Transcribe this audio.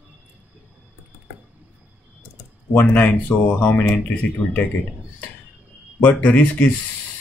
19, so how many entries it will take it. But the risk is